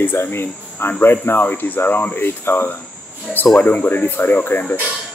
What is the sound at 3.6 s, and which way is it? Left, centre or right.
Speech, left.